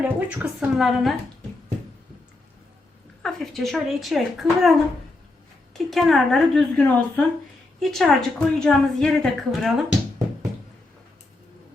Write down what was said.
Uç kısımlarını hafifçe şöyle içe kıvıralım ki kenarları düzgün olsun. İç harcı koyacağımız yeri de kıvıralım.